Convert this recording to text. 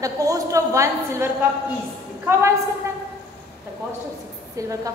The cost of one silver cup is, लिखा हुआ है इसके अंदर, the cost of silver cup.